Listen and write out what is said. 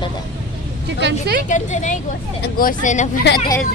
Chicken से? Chicken से नहीं, गोश्त से। गोश्त से नफरत है।